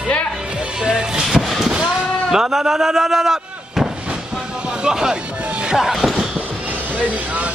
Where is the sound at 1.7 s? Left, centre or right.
Centre.